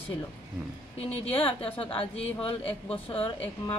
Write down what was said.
কিনি দিয়া তাৰপিছত আজি হ'ল 1 বছৰ 1 মাহ।